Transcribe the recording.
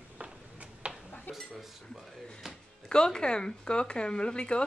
First question by Gorkum, Gorkum, lovely Gorkum.